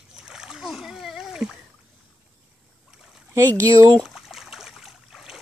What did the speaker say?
Hey, you.